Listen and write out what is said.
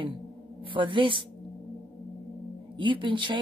For this. You've been